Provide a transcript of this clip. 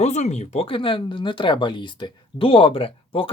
Зрозумів, поки не треба лізти. Добре, поки.